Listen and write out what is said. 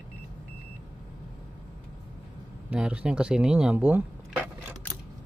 Nah, harusnya ke sini nyambung.